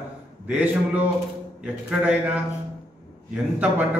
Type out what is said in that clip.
దేశంలో ఎక్కడైనా ఎంత పంట